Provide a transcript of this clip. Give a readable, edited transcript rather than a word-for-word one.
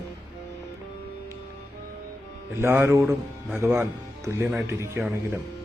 എല്ലാവരോടും ഭഗവാൻ തുല്യനായിട്ടിരിക്കുകയാണെങ്കിലും.